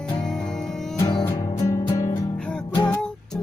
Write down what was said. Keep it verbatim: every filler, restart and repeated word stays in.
หากเราจะ